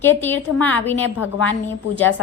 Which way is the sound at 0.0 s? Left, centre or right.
Centre.